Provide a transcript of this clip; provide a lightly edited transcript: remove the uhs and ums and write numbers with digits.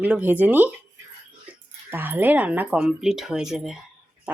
ভেজে নিই, তাহলে রান্না কমপ্লিট হয়ে যাবে।